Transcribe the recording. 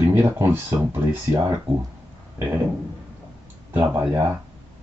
Primeira condição para esse arco é trabalhar.